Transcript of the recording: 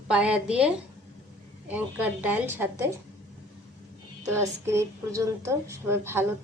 পায়া দিয়ে অ্যাঙ্কার ডাল সাথে। তো আজকে এই পর্যন্ত, সবাই ভালো।